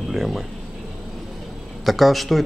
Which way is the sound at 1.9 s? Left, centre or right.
Centre.